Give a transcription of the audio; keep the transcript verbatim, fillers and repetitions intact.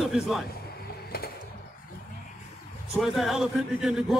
Of his life. So as that elephant began to grow,